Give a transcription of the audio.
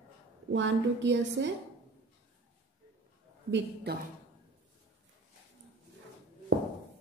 1টো কি আছে? বৃত্ত।